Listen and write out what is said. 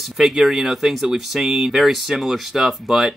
Figure, you know, things that we've seen, very similar stuff, but